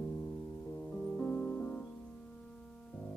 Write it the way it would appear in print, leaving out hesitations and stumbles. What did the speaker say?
(no speech)